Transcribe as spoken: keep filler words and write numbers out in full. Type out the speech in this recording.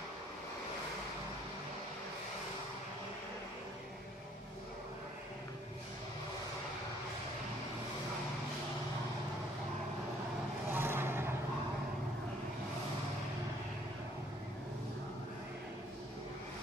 (no speech)